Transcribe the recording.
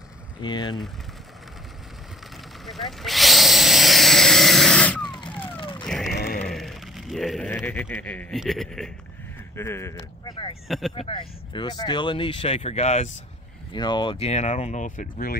In. Yeah. Reverse, reverse. It was still a knee shaker, guys. You know, again, I don't know if it really